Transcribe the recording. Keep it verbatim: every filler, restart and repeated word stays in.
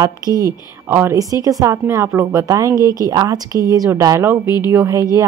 की। और इसी के साथ में आप लोग बताएंगे कि आज की ये जो डायलॉग वीडियो है ये।